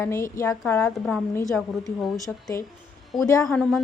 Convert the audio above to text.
या काळात ब्राह्मणी जागृती होऊ शकते. उद्या हनुमंत.